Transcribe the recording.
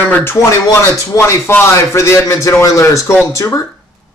Number 21 of 25 for the Edmonton Oilers, Colton Teubert.